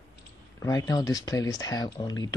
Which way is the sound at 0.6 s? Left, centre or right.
Centre.